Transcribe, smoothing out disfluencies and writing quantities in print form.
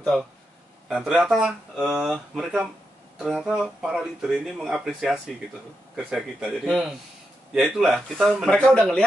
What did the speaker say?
Dan ternyata mereka, ternyata para leader ini mengapresiasi gitu kerja kita. Jadi ya itulah kita Mereka udah ngeliat.